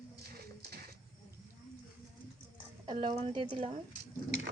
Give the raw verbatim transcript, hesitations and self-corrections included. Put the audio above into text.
লবণ দিয়ে দিলাম।